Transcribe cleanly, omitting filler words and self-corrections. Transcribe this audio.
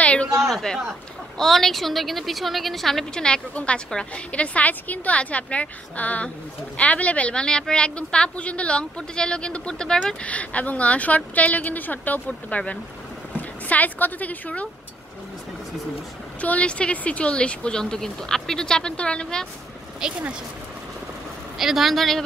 এরকম হবে, অনেক সুন্দর কিন্তু, পিছনে কিন্তু সামনে পিছনে একরকম কাজ করা। এটা সাইজ কিন্তু আছে আপনার অ্যাভেলেবেল, মানে আপনার একদম পা পর্যন্ত লং পড়তে চাইলেও কিন্তু পড়তে পারবেন এবং শর্ট চাইলেও কিন্তু শর্টটাও পড়তে পারবেন। সাইজ কত থেকে শুরু? 40 থেকে 46 পর্যন্ত কিন্তু। আপনি একটু চাপেন তো রানি ভাইয়া, এখানে আসেন, এটা ধরেন ধরেন।